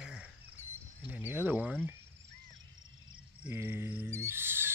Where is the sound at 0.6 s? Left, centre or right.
Centre.